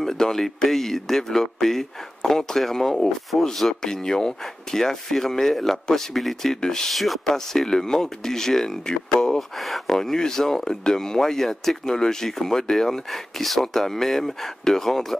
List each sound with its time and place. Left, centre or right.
0.0 s speech: centre
6.5 s speech: centre
6.9 s speech: centre
7.3 s speech: centre
9.6 s speech: centre
9.9 s speech: centre